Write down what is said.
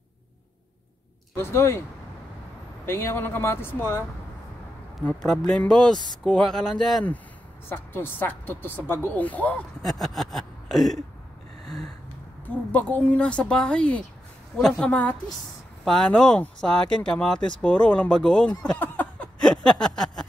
Boss Doy, pahingi ako ng kamatis mo ha. No problem, boss. Kuha ka lang dyan. Sakto-sakto to sa bagoong ko. Puro bagoong yung nasa bahay eh. Walang kamatis. Paano? Sa akin, kamatis puro, walang bagoong.